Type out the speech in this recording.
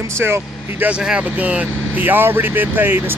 Himself, he doesn't have a gun. He already been paid.